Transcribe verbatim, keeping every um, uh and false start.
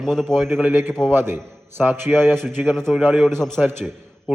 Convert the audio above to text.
മൂന്ന് പോയിന്റുകളിലേക്ക് പോവാതെ സാക്ഷിയായ ശുചീകരണ തൊഴിലാളിയോട് സംസാരിച്ച്.